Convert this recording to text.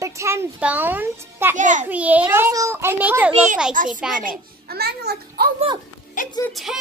Pretend bones that they created and make it look like they found it. Imagine like, oh look, it's a tail.